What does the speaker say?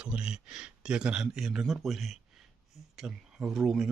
Thung a ni. Tia kan han en ringawt pawhin hei room.